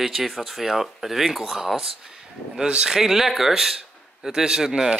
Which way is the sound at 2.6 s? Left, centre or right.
Centre.